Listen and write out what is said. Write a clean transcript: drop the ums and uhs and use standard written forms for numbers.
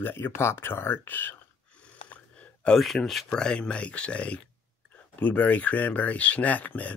Got your Pop-Tarts. Ocean Spray makes a blueberry cranberry snack mix.